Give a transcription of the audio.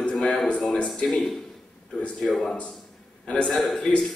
Thimmaiah was known as Timmy to his dear ones and has had at least